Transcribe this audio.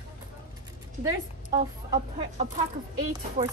There's a pack of 8 for